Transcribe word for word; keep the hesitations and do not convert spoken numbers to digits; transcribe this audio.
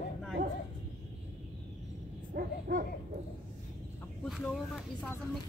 Nine. अब कुछ लोगों का इस आसन में।